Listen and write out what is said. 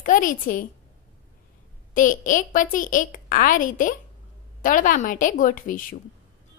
કરી છે તે એક પછી એક આ રીતે તળવા માટે ગોઠવીશું.